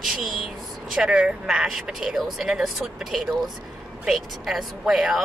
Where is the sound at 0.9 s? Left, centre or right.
Centre.